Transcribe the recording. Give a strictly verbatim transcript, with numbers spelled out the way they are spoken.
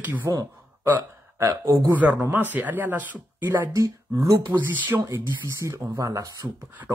Qui vont euh, euh, au gouvernement, c'est aller à la soupe. Il a dit l'opposition est difficile, on va à la soupe. Donc,